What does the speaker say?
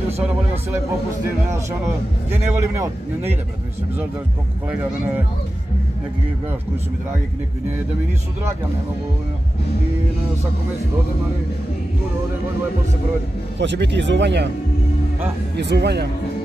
Se ono, volim da se lepo opustim, znaš, ono, gdje ne volim, ne ide, brate, mislim, bez obzira da koliko kolega mene, neki, znaš, koji su mi dragi, neki ne, da mi nisu dragi, ja ne mogu i na svakom mestu da odem, ali tu da odem, volim lepo da se provedem. To će biti izuvanja. A? Izuvanja.